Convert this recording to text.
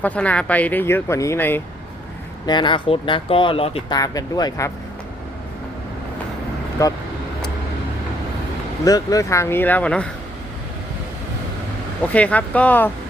พัฒนาไปได้เยอะกว่านี้ในอนาคตนะ ก็รอติดตามกันด้วยครับ ก็ เลือกทางนี้แล้วอะเนาะ โอเคครับก็